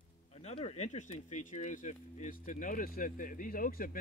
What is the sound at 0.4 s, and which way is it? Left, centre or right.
Speech, left.